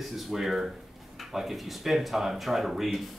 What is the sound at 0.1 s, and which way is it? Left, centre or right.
Speech, centre.